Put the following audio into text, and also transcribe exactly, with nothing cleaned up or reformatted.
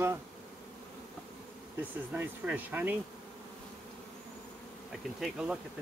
This is nice fresh honey. I can take a look at the